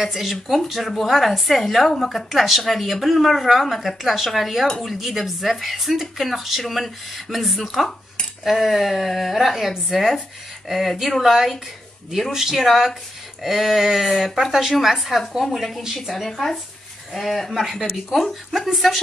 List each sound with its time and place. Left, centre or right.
0.0 s a woman's voice: centre